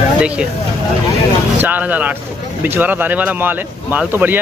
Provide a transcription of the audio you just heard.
देखिए 4800 बिचवारा दाने वाला माल है, माल तो बढ़िया।